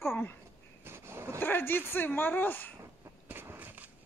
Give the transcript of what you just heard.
По традиции мороз.